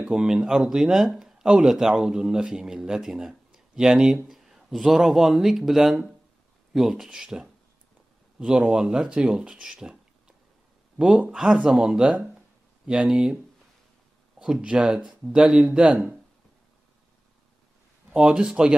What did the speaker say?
Min ardina aw lata'udunna fi millatina. Ya'ni zo'ravonlik bilan yo'l tutishdi. Zo'ravonlarcha yo'l tutishdi. Bu har zamonda, ya'ni hujjat, dalildan ojiz qolgan.